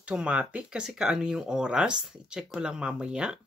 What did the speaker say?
Automatic kasi kaano yung oras. I-check ko lang mamaya.